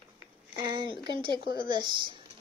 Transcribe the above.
And we're going to take a look at this.